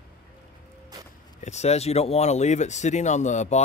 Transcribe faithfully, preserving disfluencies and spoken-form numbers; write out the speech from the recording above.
It says you don't want to leave it sitting on the bottom.